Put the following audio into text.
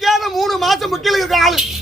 3 மாசம் முக்கிய இருக்கிற ஆளு.